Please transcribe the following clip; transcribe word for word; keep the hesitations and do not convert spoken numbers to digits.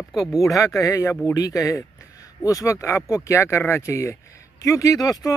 आपको बूढ़ा कहे या बूढ़ी कहे, उस वक्त आपको क्या करना चाहिए। क्योंकि दोस्तों।